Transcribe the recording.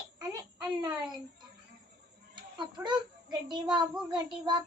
అని అన్నాడంట. అప్పుడు గడ్డిబాబు గడ్డిబాబు.